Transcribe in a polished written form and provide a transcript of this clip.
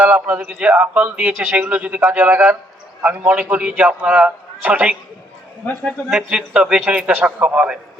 আপনাদেরকে যে আকল দিয়েছে সেগুলো যদি কাজে লাগান, আমি মনে করি যে আপনারা সঠিক নেতৃত্ব বেছে নিতে সক্ষম হবেন।